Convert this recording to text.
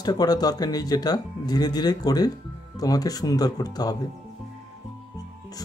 করার দরকার নেই, যেটা ধীরে ধীরে করে তোমাকে সুন্দর করতে হবে।